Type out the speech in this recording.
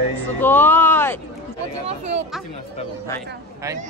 すごい。落ちますよ。落ちます、多分。はい。はい。